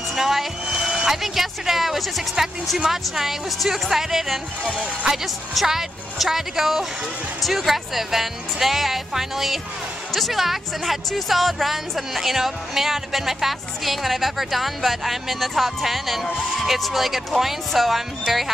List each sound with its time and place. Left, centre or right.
0.1 s speech: centre
4.6 s speech: centre
5.1 s speech: centre